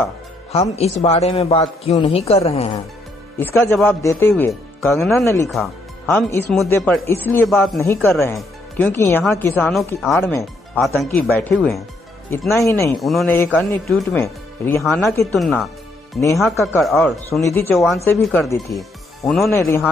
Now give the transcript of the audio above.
हम इस बारे में बात क्यों नहीं कर रहे हैं? इसका जवाब देते हुए कंगना ने लिखा, हम इस मुद्दे पर इसलिए बात नहीं कर रहे हैं क्योंकि यहाँ किसानों की आड़ में आतंकी बैठे हुए हैं। इतना ही नहीं, उन्होंने एक अन्य ट्वीट में रिहाना की तुलना नेहा कक्कड़ और सुनिधि चौहान से भी कर दी थी। उन्होंने।